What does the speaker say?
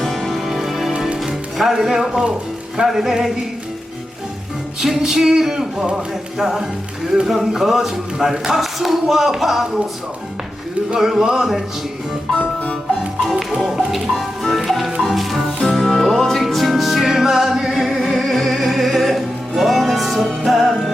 갈릴레오 갈릴레이 진실을 원했다. 그건 거짓말. 박수와 환호성 그걸 원했지. 오직 진실만을 원했었다면.